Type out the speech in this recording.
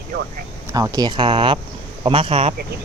พี่โอนให้ โอเคครับขอบคุณมากครับ เดี๋ยวพี่